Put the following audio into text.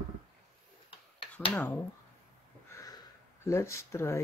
So now, let's try.